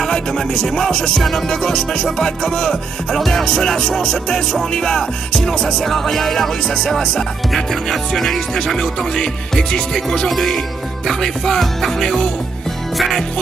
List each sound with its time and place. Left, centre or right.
0.0 s music: centre
0.7 s music: centre
8.7 s music: left
10.3 s music: centre